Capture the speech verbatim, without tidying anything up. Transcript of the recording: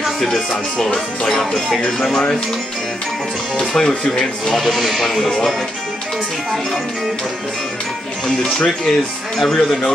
Just did this on slow until I got the fingers memorized. Because playing with two hands is a lot different than playing with a one. And the trick is every other note.